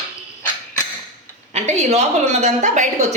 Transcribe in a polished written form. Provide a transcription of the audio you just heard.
అంటే ఈ లోపల ఉన్నదంతా బయటకు.